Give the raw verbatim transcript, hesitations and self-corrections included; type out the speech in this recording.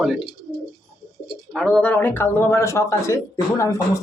Quality. আরও দাদার অনেক কালদমা পায়রা শখ আছে, দেখুন আমি সমস্ত।